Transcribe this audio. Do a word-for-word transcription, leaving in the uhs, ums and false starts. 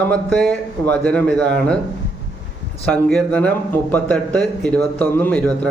ഒന്നാമത്തെ വചനം ഇതാണ്, സങ്കീർത്തനം മുപ്പത്തെട്ട് ഇരുപത്തൊന്നും ഇരുപത്തിരണ്ടും.